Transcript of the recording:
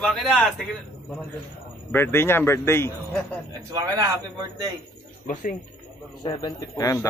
Makina, tingin. Birthday niya, birthday. Ex Machina, happy birthday. Bossing, 74. Ayan.